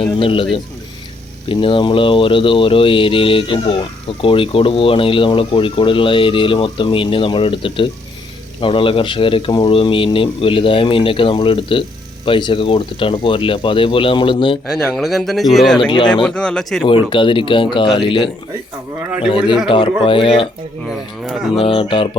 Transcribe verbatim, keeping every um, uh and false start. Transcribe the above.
ഇന്നുള്ളത്. പിന്നെ നമ്മൾ ഓരോ ഓരോ ഏരിയയിലേക്കും പോകും. ഇപ്പോൾ കോഴിക്കോട് പോവുകയാണെങ്കിൽ നമ്മൾ കോഴിക്കോടുള്ള ഏരിയയിൽ മൊത്തം മീനിനെ നമ്മളെടുത്തിട്ട് അവിടെയുള്ള കർഷകരൊക്കെ മുഴുവൻ മീനിനെയും വലുതായ മീനിനൊക്കെ നമ്മളെടുത്ത് പൈസയൊക്കെ കൊടുത്തിട്ടാണ് പോരല്. അപ്പോൾ അതേപോലെ നമ്മളിന്ന് ഞങ്ങൾ ഇങ്ങനെ തന്നെ ഇവിടെ വന്നിട്ടുള്ളതാണ്. നല്ല ചെരുപ്പ് വഴുക്കാതിരിക്കാൻ കാലിൽ, അതായത് ടാർപ്പായ ടാർപ്പായ.